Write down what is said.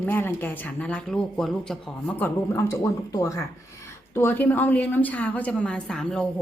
แม่รังแกฉันนะรักลูกกลัวลูกจะผอมเมื่อก่อนลูกแม่อ้อมจะอ้วนทุกตัวค่ะ ตัวที่แม่อ้อมเลี้ยงน้ำชาก็จะประมาณ3 โล